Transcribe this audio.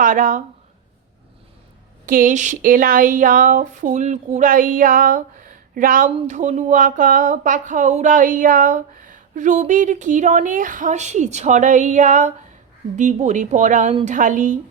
তারা। কেশ এলাইয়া ফুল কুড়াইয়া, রামধনু আঁকা পাখা উড়াইয়া, রবির কিরণে হাসি ছড়াইয়া, দিবরে পরাণ ঢালি।